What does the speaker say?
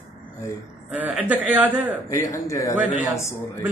اي. عندك عيادة؟ اي عندي عيادة. وين؟ بالمنصور.